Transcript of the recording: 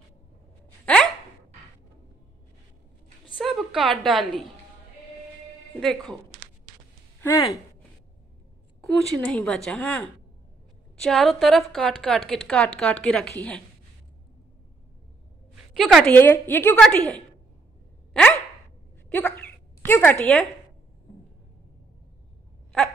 हैं? सब काट डाली, देखो, हैं, कुछ नहीं बचा। हाँ, चारों तरफ काट काट के, काट काट के रखी है। क्यों काटी है ये? ये क्यों काटी है? हैं? क्यों काटी है?